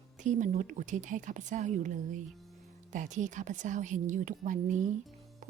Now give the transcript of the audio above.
ที่มนุษย์อุทิศให้ข้าพเจ้าอยู่เลย แต่ที่ข้าพเจ้าเห็นอยู่ทุกวันนี้